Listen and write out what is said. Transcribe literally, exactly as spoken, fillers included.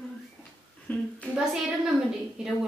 ኤምባሲ አይደለም እንዴ የደወለው?